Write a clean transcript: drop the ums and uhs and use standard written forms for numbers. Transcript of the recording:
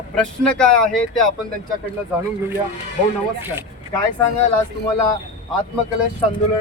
प्रश्न काय आहे ते आपण त्यांच्याकडनं जाणून घेऊया. भाऊ नमस्कार, काय सांगाल, आज तुम्हाला आत्मकलश आंदोलन?